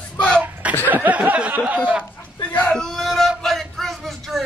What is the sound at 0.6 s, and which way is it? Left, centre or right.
Chuckle, right.